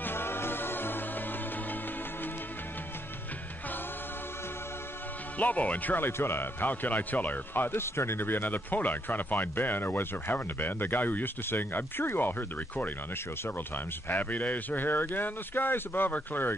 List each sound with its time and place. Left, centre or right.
0.0 s music: left
5.4 s a man's voice: left
14.0 s a man's voice: left